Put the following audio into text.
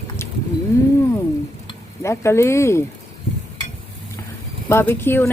แดกกะลี่ บาร์บีคิว.